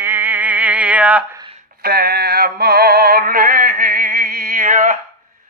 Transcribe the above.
Family.